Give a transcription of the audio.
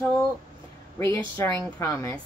reassuring promise.